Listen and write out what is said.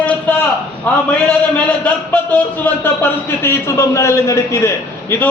ಆ ಮಹಿಳೆಯರ ಮೇಲೆ ದರ್ಪ ತೋರಿಸುವಂತ ಪರಿಸ್ಥಿತಿ ಈ ಬೊಮ್ಮನಹಳ್ಳಿಯಲ್ಲಿ ನಡೀತಿದೆ. ಇದು.